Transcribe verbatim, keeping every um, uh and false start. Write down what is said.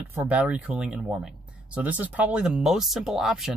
For battery cooling and warming. So this is probably the most simple option.